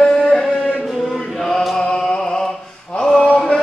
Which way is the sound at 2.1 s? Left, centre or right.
Centre.